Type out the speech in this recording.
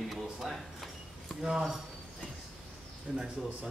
Give me a little slack. You're on. Thanks. A nice little sun.